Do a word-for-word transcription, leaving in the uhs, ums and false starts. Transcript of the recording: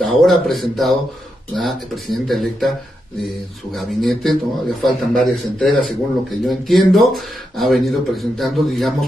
Ahora ha presentado la presidenta electa de su gabinete, todavía faltan varias entregas según lo que yo entiendo, ha venido presentando, digamos,